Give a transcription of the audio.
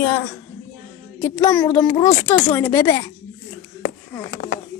Ya. Git lan buradan, Brawl Stars oyna bebe.